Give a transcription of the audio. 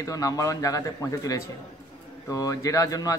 তো number one জায়গাতে পৌঁছে চলেছে। তো যেটার জন্য।